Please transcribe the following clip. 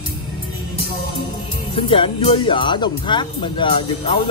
Xin chào anh Duy ở Đồng Tháp, mình Nhật Âu.